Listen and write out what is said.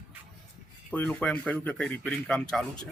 તો એ લોકો એમ કહ્યું કે કંઈ રિપેરિંગ કામ ચાલુ છે.